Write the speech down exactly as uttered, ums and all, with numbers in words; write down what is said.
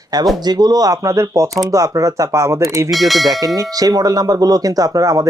এবং যেগুলো আপনাদের পছন্দ, আপনারা চাপা- আমাদের এই ভিডিওতে দেখেননি, সেই মডেল নাম্বারগুলো কিন্তু আপনারা আমাদের।